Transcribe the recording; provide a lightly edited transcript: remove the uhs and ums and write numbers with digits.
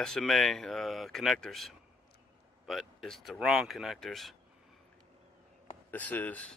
SMA connectors, but it's the wrong connectors. This is